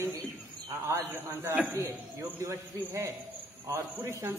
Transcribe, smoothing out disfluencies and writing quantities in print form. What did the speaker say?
आज अंतर्राष्ट्रीय योग दिवस भी है और पूरे।